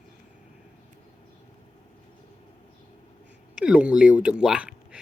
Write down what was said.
ลงเร็วจังวะ